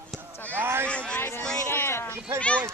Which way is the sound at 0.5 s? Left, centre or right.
Right.